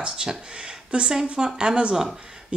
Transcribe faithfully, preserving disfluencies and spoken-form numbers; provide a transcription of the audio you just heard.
The same for Amazon.